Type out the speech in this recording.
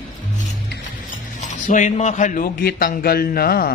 So ayun mga kalugi, tanggal na.